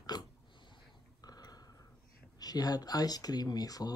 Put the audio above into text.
She had ice cream before.